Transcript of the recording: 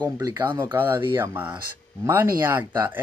Complicando cada día más. Manny Acta.